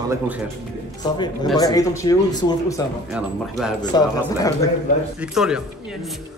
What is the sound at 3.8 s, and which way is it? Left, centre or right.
Speech, centre.